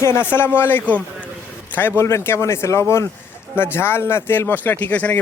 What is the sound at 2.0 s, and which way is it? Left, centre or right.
Speech, left.